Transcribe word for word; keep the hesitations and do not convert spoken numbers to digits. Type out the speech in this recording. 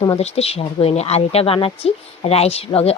তোমাদের সাথে শেয়ার করিনি। আর এটা বানাচ্ছি রাইস লগে।